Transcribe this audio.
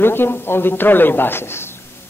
Looking on the trolley buses.